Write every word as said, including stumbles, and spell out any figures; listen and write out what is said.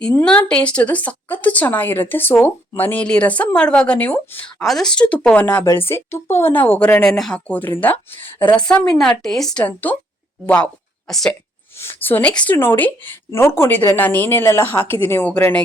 ಇನ್ನೂ ಟೇಸ್ಟ್ ಅದು ಸಖತ್ತು ಚೆನ್ನಾಗಿರುತ್ತೆ. ಸೊ ಮನೆಯಲ್ಲಿ ರಸಂ ಮಾಡುವಾಗ ನೀವು ಆದಷ್ಟು ತುಪ್ಪವನ್ನು ಬಳಸಿ. ತುಪ್ಪವನ್ನು ಒಗ್ಗರಣೆಯನ್ನು ಹಾಕೋದ್ರಿಂದ ರಸಮಿನ ಟೇಸ್ಟ್ ಅಂತೂ ವಾವ್ ಅಷ್ಟೇ. ಸೊ ನೆಕ್ಸ್ಟ್ ನೋಡಿ, ನೋಡ್ಕೊಂಡಿದ್ರೆ ನಾನು ಏನೇನೆಲ್ಲ ಹಾಕಿದ್ದೀನಿ ಒಗ್ಗರಣೆಗೆ.